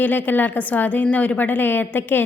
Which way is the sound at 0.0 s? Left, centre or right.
Left.